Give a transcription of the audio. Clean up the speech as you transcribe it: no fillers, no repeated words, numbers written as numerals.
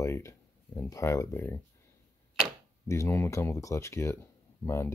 Plate and pilot bearing. These normally come with a clutch kit. Mine